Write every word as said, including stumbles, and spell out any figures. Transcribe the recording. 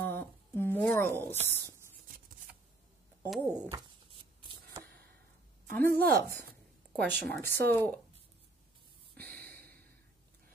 Morals. Oh. I'm in love. Question mark. So.